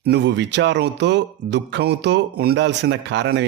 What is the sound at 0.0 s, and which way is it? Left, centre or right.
Speech, right.